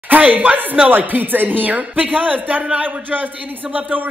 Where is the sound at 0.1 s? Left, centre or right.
Right.